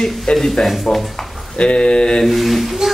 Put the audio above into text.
E di tempo.